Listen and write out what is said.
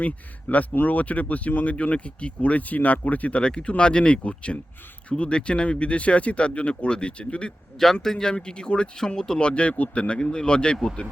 আমি লাস্ট 15 বছরে পশ্চিমবঙ্গের জন্য কী কী করেছি না করেছি তারা কিছু না জেনেই করছেন। শুধু দেখছেন আমি বিদেশে আছি তার জন্য করে দিচ্ছেন। যদি জানতেন যে আমি কী কী করেছি সম্ভবত লজ্জায় করতেন না, কিন্তু লজ্জায় করতেন।